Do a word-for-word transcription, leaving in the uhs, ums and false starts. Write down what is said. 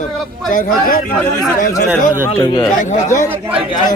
চার হাজার। চার হাজার টাকা। চার হাজার।